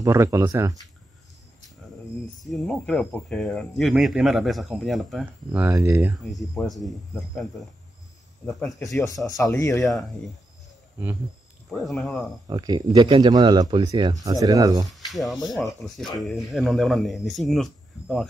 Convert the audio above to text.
Por reconocer. Sí, no creo, porque yo es mi primera vez acompañando, pe. Ah, ya. Y sí, pues, y de repente que si yo salí ya, y por eso mejor. Ok. ¿Ya que han llamado a la policía? ¿A Serenazgo? Sí, han llamado a la policía, que no demoran ni 5 minutos, estaban.